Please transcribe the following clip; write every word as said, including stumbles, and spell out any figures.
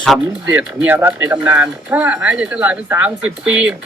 สมเด็จเฮียรัตในตำนานถ้าหายจากตลาดเป็น สามสิบ ปี